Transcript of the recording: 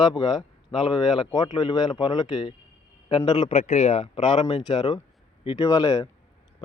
దాదాపుగా 40,000 కోట్ల విలువైన పనులకి టెండర్ల ప్రక్రియ ప్రారంభించారు. ఇటీవలే.